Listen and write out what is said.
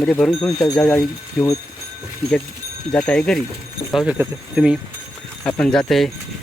मध्ये भरून घेऊन घेऊन घेत जात आहे घरी. पाहू शकता तुम्ही, आपण जात आहे.